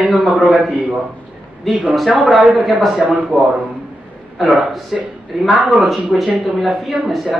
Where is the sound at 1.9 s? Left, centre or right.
Centre.